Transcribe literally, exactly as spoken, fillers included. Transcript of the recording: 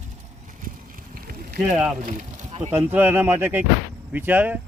છે આ બધું. તો તંત્ર એના માટે કંઈક વિચારે.